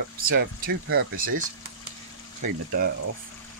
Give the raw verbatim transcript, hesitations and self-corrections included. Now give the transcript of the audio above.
Serve two purposes. Clean the dirt off.